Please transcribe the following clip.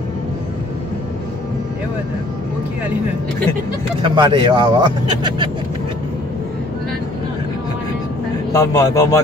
မၤတအဲၣ်အါဘၣ်. သီမီၤ သီမီၤ